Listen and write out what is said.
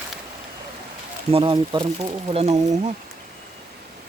Marami pa rin po. Oh, wala nang nangunguha.